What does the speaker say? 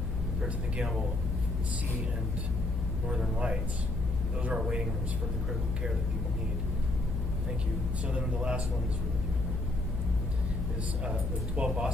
Compared to the Gambell Sea and Northern Lights. Those are our waiting rooms for the critical care that people need. Thank you. So then the last one is really is the 12 Boss.